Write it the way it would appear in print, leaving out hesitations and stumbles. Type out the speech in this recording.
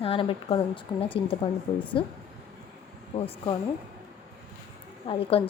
నానబెట్టుకొని ఉంచుకున్న చింతపండు పులుసు పోసుకొని అది కొంచెం.